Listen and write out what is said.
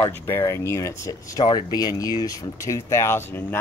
Bearing units that started being used from 2009.